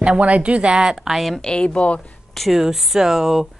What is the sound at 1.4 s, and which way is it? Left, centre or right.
Speech, left.